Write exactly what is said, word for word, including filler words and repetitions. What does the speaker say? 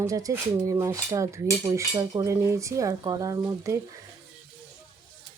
আছে, চিংড়ি মাছটা ধুয়ে পরিষ্কার করে নিয়েছি। আর কড়ার মধ্যে।